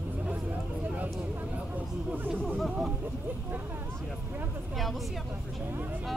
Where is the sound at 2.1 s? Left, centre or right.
Right.